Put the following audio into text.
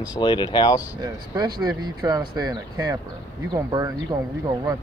Insulated house. Yeah, especially if you're trying to stay in a camper. You're gonna burn, you're gonna run.